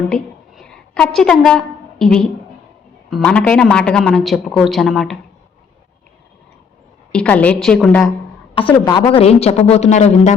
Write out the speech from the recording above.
అంటే ఖచ్చితంగా ఇది మనకైన మాటగా మనం చెప్పుకోవచ్చు అన్నమాట. ఇక లేట్ చేయకుండా అసలు బాబాగారు ఏం చెప్పబోతున్నారో విందాం.